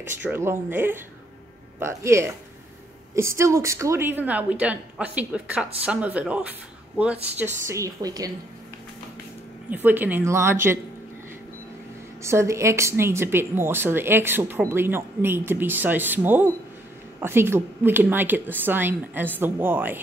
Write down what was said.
Extra long there. But yeah, it still looks good, even though we don't, I think we've cut some of it off. Well, let's just see if we can enlarge it. So the X needs a bit more, so the X will probably not need to be so small. I think we can make it the same as the Y.